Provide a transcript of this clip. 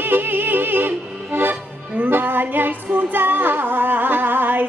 Baina hizkuntza.